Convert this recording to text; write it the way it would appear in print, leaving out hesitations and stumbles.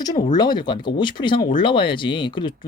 수준은 올라와야 될 거 아닙니까? 50% 이상은 올라와야지. 그래도 좀.